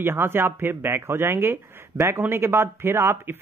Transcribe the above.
यहाँ से आप फिर बैक हो जाएंगे। बैक होने के बाद फिर आप